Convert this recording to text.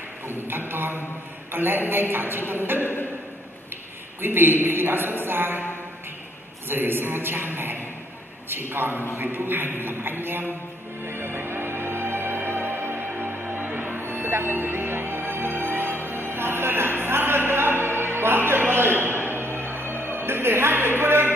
Cùng các con, có lẽ ngay cả chư tôn đức, quý vị khi đã xuất gia, rời xa cha mẹ, chỉ còn người tu hành làm anh em. Tôi đang lên. Sát hơn nữa, quá tuyệt vời. Đừng để hai người cô đơn.